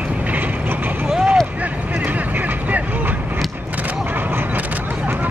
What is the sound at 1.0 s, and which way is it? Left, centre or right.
Vehicle, centre.